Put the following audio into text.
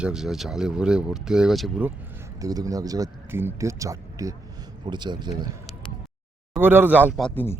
এক জায়গায় জালে ভরে ভর্তি হয়ে গেছে পুরো। দেখে দেখুন, এক জায়গায় তিনটে চারটে পড়েছে এক জায়গায় করে, আর জাল পাতিনি।